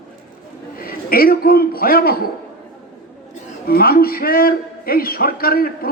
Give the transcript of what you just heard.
এরকম ভয়াবহ মানুষের এই সরকারের।